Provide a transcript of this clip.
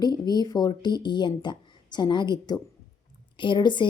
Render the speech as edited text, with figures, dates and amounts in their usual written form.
V40e ಅಂತ ಚೆನ್ನಾಗಿತ್ತು. ಎರಡು.